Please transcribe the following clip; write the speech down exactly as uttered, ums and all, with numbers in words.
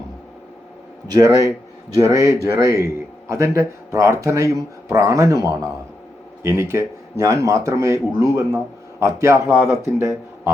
ജെറേ ജെറേ ജെറേ, അതെന്റെ പ്രാർത്ഥനയും പ്രാണനുമാണ്. എനിക്ക് ഞാൻ മാത്രമേ ഉള്ളൂവെന്ന അത്യാഹ്ലാദത്തിന്റെ.